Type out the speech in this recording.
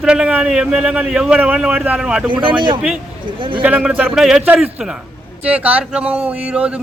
కానీ ఎమ్మెల్యే కానీ ఎవరు వాడిని పడితే వాళ్ళని అడ్డుకుంటామని చెప్పి వికలాంగుల తరపున హెచ్చరిస్తున్నా. కార్యక్రమం ఈరోజు.